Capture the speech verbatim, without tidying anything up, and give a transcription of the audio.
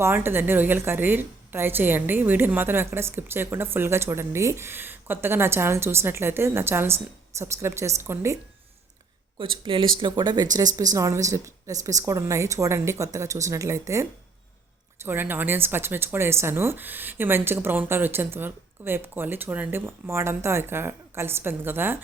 బాగుంటుందండి రొయ్యల curry, try చేయండి. వీడియోని మాత్రం ఎక్కడ స్కిప్ చేయకుండా ఫుల్గా చూడండి. కొత్తగా నా ఛానల్ చూసినట్లయితే నా ఛానల్ సబ్స్క్రైబ్ చేసుకోండి. కొంచెం ప్లేలిస్ట్లో కూడా veg recipes, non veg recipes కూడా ఉన్నాయి, చూడండి. కొత్తగా చూసినట్లయితే చూడండి. ఆనియన్స్, పచ్చిమిర్చి కూడా వేసాను. ఇవి మంచిగా బ్రౌన్ కలర్ వచ్చేంత వరకు వేపుకోవాలి. చూడండి, మాడంతా ఇక కలిసిపోయింది కదా.